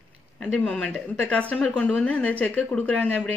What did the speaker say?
At the moment. இப்போ customer கொண்டு வந்து அந்த செக்கை கொடுக்குறாங்க.